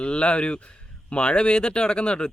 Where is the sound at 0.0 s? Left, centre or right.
Left.